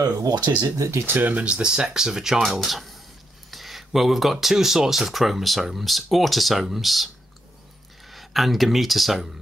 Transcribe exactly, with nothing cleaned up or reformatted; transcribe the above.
What is it that determines the sex of a child? Well, we've got two sorts of chromosomes, autosomes and gametosomes.